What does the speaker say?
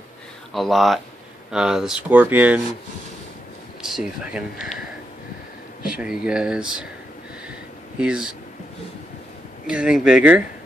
A lot. The scorpion, let's see if I can show you guys. He's getting bigger.